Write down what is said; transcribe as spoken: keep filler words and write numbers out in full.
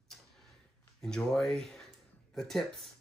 Enjoy the tips.